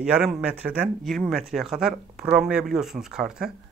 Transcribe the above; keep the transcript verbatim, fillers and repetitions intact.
Yarım metreden yirmi metreye kadar programlayabiliyorsunuz kartı.